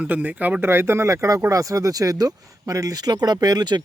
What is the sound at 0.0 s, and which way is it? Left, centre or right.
Speech, right.